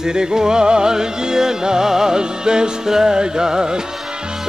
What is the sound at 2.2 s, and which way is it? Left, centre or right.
Music, right.